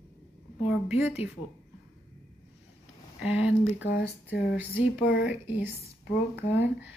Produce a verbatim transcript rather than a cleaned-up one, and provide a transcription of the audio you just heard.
more beautiful. And because the zipper is broken,